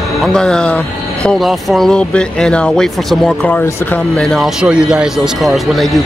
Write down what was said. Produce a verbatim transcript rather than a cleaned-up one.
I'm gonna hold off for a little bit and uh, wait for some more cars to come, and I'll show you guys those cars when they do.